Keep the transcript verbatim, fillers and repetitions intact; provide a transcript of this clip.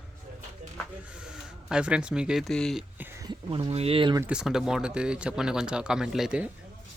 Hi friends, మీకైతే మనము a helmet తీసుకుంటే బాగుంటుంది చెప్పండి కొంచెం కామెంట్లు అయితే.